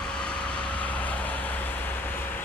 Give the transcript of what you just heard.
(no speech)